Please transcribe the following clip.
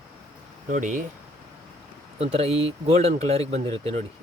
ನೋಡಿ, ಒಂಥರ ಈ ಗೋಲ್ಡನ್ ಕಲರಿಗೆ ಬಂದಿರುತ್ತೆ ನೋಡಿ.